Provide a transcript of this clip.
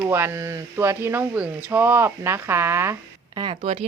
ส่วนตัวที่น้องหวึงชอบนะคะ ตัวที่